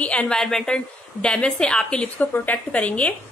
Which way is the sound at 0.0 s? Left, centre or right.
Centre.